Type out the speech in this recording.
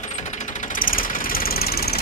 (no speech)